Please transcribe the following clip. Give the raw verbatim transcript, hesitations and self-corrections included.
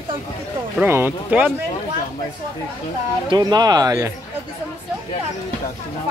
Pronto, tô, tô na área. Eu disse, eu não sei o que é.